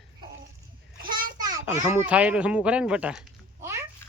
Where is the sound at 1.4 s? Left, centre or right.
Centre.